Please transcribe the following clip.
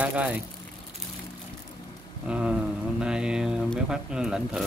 Coi. Hôm nay bé Phát lãnh thưởng.